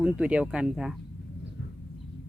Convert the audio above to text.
ตัวเดียวกันค่ะ